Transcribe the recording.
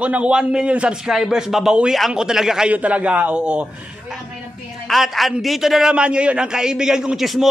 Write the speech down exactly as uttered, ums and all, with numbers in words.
Ng one million subscribers, babawian ko talaga kayo talaga, oo. At andito na naman ngayon ang kaibigan kong chismo.